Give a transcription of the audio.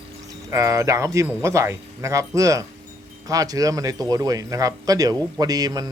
ด่างทับทิมผมก็ใส่นะครับ เพื่อ ฆ่าเชื้อมันในตัวด้วยนะครับ ก็เดี๋ยวพอดีมัน